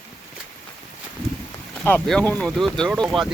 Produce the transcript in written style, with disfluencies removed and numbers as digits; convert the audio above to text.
આ ભેહુંનું દૂધ રોડવા.